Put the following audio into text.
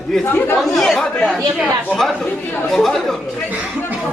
Дивіться, багато, багато, багато.